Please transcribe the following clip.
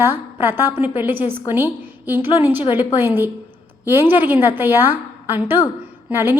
ప్రతాప్ని పెళ్లి చేసుకుని ఇంట్లో నుంచి వెళ్ళిపోయింది. ఏం జరిగింది అత్తయ్య అంటూ నళిని.